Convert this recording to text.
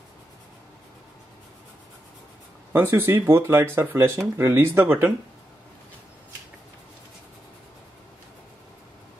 Once you see both lights are flashing, release the button.